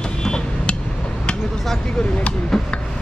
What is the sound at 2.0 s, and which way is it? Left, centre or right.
Speech, left.